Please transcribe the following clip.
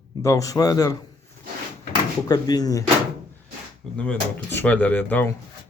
Дав швелер по кабіні. Тут не видно, тут швелер я дав.